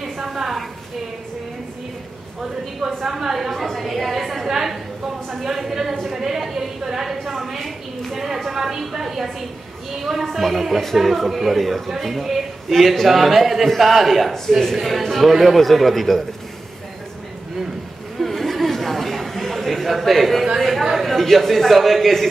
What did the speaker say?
Samba, se viene decir, otro tipo de samba, digamos, es central, como Santiago del Estero la chacarera y el litoral el chamamé y Misiones la chamarrita y así. Y Buenos Aires Bueno, clase de folclore argentino. Y el chamamé es de esta área. Sí. Volvemos un ratito, dale. Fíjate. Y yo sin saber que existía.